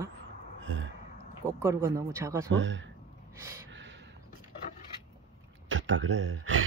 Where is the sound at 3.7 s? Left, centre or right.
Right.